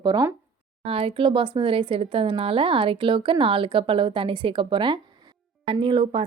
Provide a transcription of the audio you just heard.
போகிறோம். 1/2 kilo basmati rice எடுத்ததுனால 1/2 கிலோவுக்கு 4 கப் அளவு தண்ணி சேர்க்க போகிறேன். தண்ணி அளவு.